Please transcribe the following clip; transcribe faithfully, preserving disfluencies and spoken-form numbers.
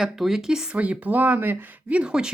Якісь свої плани. Він хоче.